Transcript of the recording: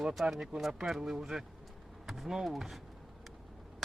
Золотарнику наперли вже знову ж.